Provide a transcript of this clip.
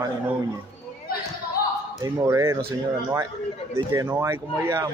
Núñez. El moreno, señora, no hay, de que no hay, ¿cómo se llama?